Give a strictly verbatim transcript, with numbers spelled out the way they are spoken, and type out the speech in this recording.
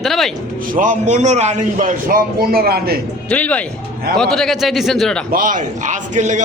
তাই না ভাই? সম্পূর্ণ রানিং ভাই, সম্পূর্ণ রানিং। জলিল ভাই, কত হ্যাঁ ভাই। টাকা চাই দিচ্ছেন জোড়াটা? ভাই, আজকে লেগে।